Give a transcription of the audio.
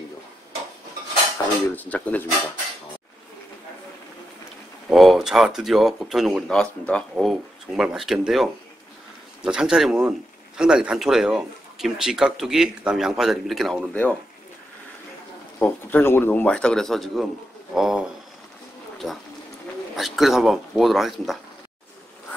가성비는 진짜 끝내줍니다. 자, 드디어 곱창전골이 나왔습니다. 어우, 정말 맛있겠는데요. 상차림은 상당히 단촐해요. 김치, 깍두기, 그 다음에 양파절임 이렇게 나오는데요. 곱창전골이 너무 맛있다 그래서 지금 자, 맛있게 끓여서 한번 먹어보도록 하겠습니다.